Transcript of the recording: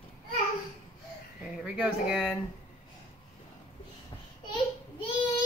Okay, here he goes again.